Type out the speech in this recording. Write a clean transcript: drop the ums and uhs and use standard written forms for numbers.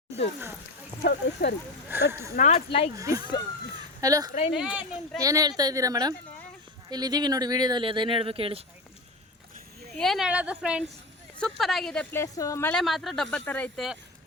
Sorry, but not like this. Hello, ಏನು ಹೇಳ್ತಾ ಇದ್ದೀರಾ ಮೇಡಮ್? ಇಲ್ಲಿದ್ದೀವಿ ನೋಡಿ ವಿಡಿಯೋದಲ್ಲಿ, ಅದೇನು ಹೇಳ್ಬೇಕು ಹೇಳಿ. ಏನು ಹೇಳೋದು ಫ್ರೆಂಡ್ಸ್, ಸೂಪರ್ ಆಗಿದೆ ಪ್ಲೇಸು. ಮಳೆ ಮಾತ್ರ ಡಬ್ಬ ಥರ ಐತೆ.